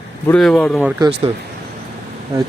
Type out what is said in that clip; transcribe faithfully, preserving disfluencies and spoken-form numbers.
Buraya vardım arkadaşlar. Yani.